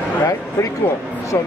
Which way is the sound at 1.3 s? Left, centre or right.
Left.